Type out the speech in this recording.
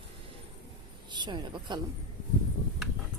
Şöyle bakalım.